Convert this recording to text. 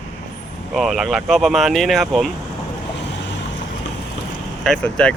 ก็หลักๆก็ประมาณนี้นะครับผม ใครสนใจ